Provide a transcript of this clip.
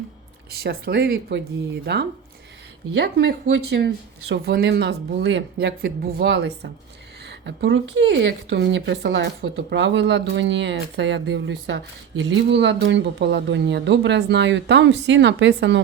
Щасливі події, да? Як ми хочемо, щоб вони в нас були, як відбувалися. По руки, як хто мені присилає фото правої ладоні, це я дивлюся, і ліву ладонь, бо по ладоні я добре знаю. Там всі написано.